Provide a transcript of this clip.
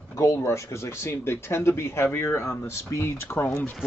Gold Rush because they tend to be heavier on the speeds, chromes,